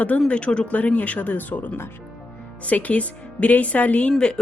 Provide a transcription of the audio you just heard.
Kadın ve çocukların yaşadığı sorunlar. 8. Bireyselliğin ve